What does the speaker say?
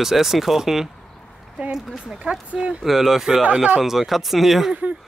Fürs Essen kochen. Da hinten ist eine Katze. Da läuft wieder eine von unseren Katzen hier.